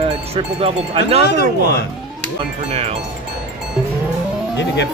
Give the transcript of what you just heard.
Triple double. Another one. One for now. Need to get.